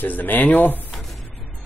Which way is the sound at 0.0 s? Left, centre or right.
Left.